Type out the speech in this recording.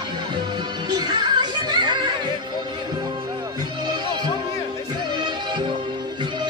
Because you're mine.